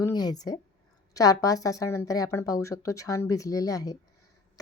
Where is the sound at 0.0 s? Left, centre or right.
Centre.